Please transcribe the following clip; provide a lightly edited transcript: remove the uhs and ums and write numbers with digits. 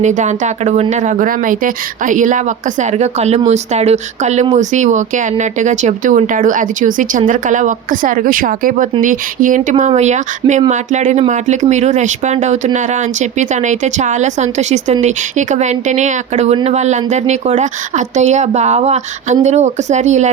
దాంతో అక్కడ ఉన్న రఘురామ్ అయితే ఇలా ఒక్కసారిగా కళ్ళు మూస్తాడు. కళ్ళు మూసి ఓకే అన్నట్టుగా చెబుతూ ఉంటాడు. అది చూసి చంద్రకళ ఒక్కసారిగా షాక్ అయిపోతుంది. ఏంటి మామయ్య, మేము మాట్లాడిన మాటలకి మీరు రెస్పాండ్ అవుతున్నారా అని చెప్పి తనైతే చాలా సంతోషిస్తుంది. ఇక వెంటనే అక్కడ ఉన్న వాళ్ళందరినీ కూడా అత్తయ్య, బావ అందరూ ఒకసారి ఇలా.